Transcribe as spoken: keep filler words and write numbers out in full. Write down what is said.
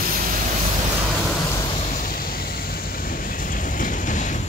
(no speech)